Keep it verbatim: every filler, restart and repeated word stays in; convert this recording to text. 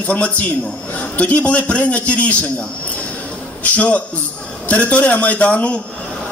Інформаційно. Тоді були прийняті рішення, що територія Майдану.